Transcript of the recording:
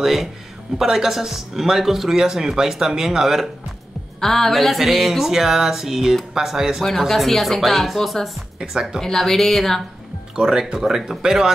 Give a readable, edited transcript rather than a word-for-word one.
De un par de casas mal construidas en mi país también, a ver las diferencias y pasa esas cosas. Bueno, acá sí hacen cada cosas. Exacto. En la vereda. Correcto, correcto. Pero